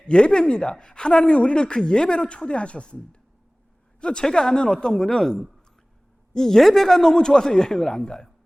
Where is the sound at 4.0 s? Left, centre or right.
Left.